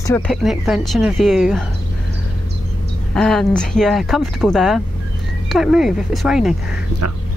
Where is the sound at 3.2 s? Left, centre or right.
Centre.